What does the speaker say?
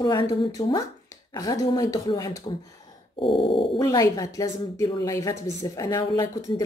عندهم نتوما غادي هما يدخلوا عندكم. واللايفات لازم ديروا اللايفات بزاف. أنا والله كنت ندير.